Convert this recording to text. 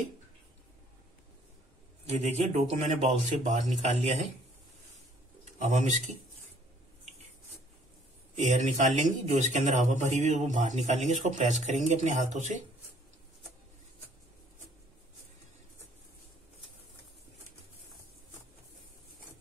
ये देखिए, डो को मैंने बाउल से बाहर निकाल लिया है। अब हम इसकी एयर निकाल लेंगे, जो इसके अंदर हवा भरी हुई है वो बाहर निकाल लेंगे। इसको प्रेस करेंगे अपने हाथों से।